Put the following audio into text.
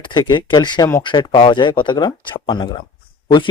থেকে calcium oxide পাওয়া যায় কত গ্রাম? 56 গ্রাম।